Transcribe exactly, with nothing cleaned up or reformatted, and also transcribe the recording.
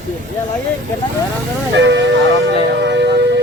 ఆరు వందల.